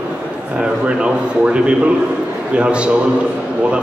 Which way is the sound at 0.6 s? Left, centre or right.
Centre.